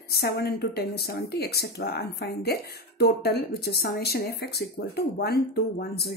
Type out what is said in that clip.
7 into 10 is 70, etc. And find their total, which is summation fx equal to 1210.